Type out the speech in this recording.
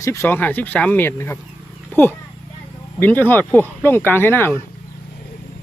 52 53 เมตรนะครับ ผู้ บินจนฮอดผู้ลงกลางไฮ่นาพุ่น